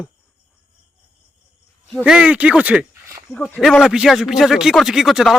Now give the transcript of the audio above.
এই কি করছে? কি করছে? এ বলা, পিছিয়ে আসো, পিছিয়ে আসো, কি করছে, কি করছে? দাঁড়াও।